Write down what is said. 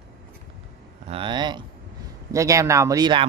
Đấy. Những anh em nào mà đi làm.